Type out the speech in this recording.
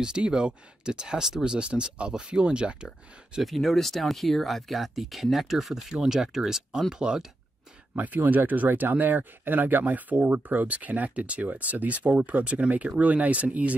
Use DYVO to test the resistance of a fuel injector. So if you notice down here, I've got the connector for the fuel injector is unplugged. My fuel injector is right down there, and then I've got my forward probes connected to it. So these forward probes are going to make it really nice and easy.